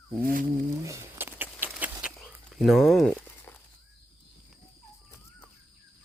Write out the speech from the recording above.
อู้ย พี่น้อง